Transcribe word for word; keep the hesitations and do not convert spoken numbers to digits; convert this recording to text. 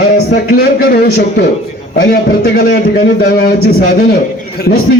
हा रस्ता clear cut होऊ शकतो आणि या प्रत्येकाला या ठिकाणी दळणवळणाची साधनं नुसती.